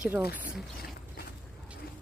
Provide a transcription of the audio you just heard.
Fikir olsun.